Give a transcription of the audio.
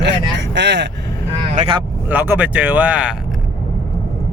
ด้วยนะ เออ นะครับ เราก็ไปเจอว่า